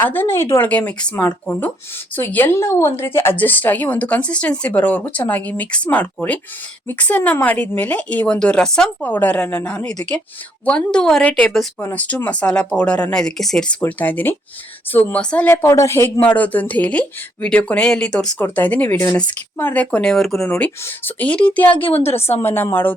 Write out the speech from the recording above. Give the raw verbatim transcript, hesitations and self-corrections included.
ಅದನ್ನು ಇದ್ರೊಳಗೆ ಮಿಕ್ಸ್ ಮಾಡಿಕೊಂಡು, ಸೊ ಎಲ್ಲವೂ ಒಂದು ರೀತಿ ಅಡ್ಜಸ್ಟ್ ಆಗಿ ಒಂದು ಕನ್ಸಿಸ್ಟೆನ್ಸಿ ಬರೋವರೆಗೂ ಚೆನ್ನಾಗಿ ಮಿಕ್ಸ್ ಮಾಡ್ಕೊಳ್ಳಿ. ಮಿಕ್ಸನ್ನು ಮಾಡಿದ ಮೇಲೆ ಈ ಒಂದು ರಸಂ ಪೌಡರನ್ನು ನಾನು ಇದಕ್ಕೆ ಒಂದೂವರೆ ಟೇಬಲ್ ಸ್ಪೂನ್ ಅಷ್ಟು ಮಸಾಲ ಪೌಡರನ್ನು ಇದಕ್ಕೆ ಸೇರಿಸ್ಕೊಳ್ತಾ ಇದ್ದೀನಿ. ಸೊ ಮಸಾಲೆ ಪೌಡರ್ ಹೇಗೆ ಮಾಡೋದು ಅಂತ ಹೇಳಿ ವಿಡಿಯೋ ಕೊನೆಯಲ್ಲಿ ತೋರಿಸ್ಕೊಡ್ತಾ ಇದ್ದೀನಿ. ವಿಡಿಯೋನ ಸ್ಕಿಪ್ ಮಾಡದೆ ಕೊನೆವರೆಗೂ ನೋಡಿ. ಸೊ ಈ ರೀತಿಯಾಗಿ ಒಂದು ರಸಮನ್ನು ಮಾಡೋದು.